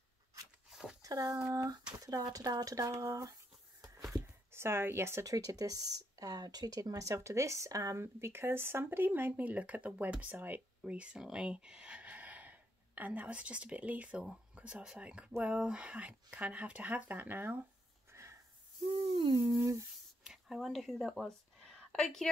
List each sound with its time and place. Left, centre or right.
0.7 s a sound: centre
1.0 s speech: right
1.5 s speech: right
2.0 s speech: right
4.2 s a sound: right
5.2 s speech: right
10.9 s speech: centre
12.0 s a sound: right
14.5 s speech: centre
18.1 s a sound: right
19.3 s speech: right
20.2 s a woman's voice: centre